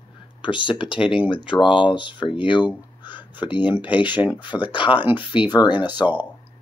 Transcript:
Precipitating withdrawals for you, for the impatient, for the cotton fever in us all.